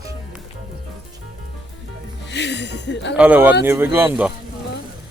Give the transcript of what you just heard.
Ale ładnie wygląda.